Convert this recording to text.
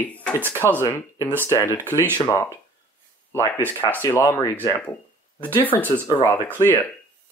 Its cousin in the standard Colichemarde, like this Castile Armory example. The differences are rather clear.